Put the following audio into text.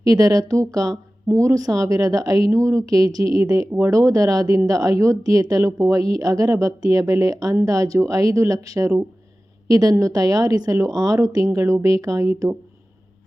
ಇದರ ತೂಕ 3500 ಕೆಜಿ ಇದೆ. ವಡೋದರಾದಿಂದ ಅಯೋಧ್ಯೆ ತಲುಪುವ ಈ ಅಗರಬತ್ತಿಯ ಬೆಲೆ ಅಂದಾಜು 5 ಲಕ್ಷ ರು. ಇದನ್ನು ತಯಾರಿಸಲು 6 ತಿಂಗಳು ಬೇಕಾಯಿತು.